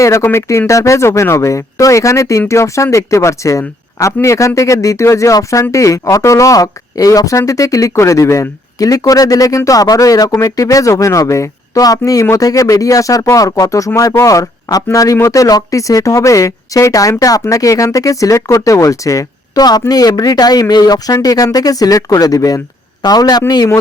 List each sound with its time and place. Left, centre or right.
0.0 s speech: left
19.9 s speech: left
23.0 s a man's voice: left